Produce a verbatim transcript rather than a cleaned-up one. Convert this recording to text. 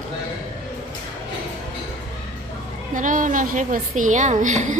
Nó đâu nó sẽ có xì à.